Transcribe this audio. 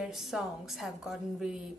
Their songs have gotten really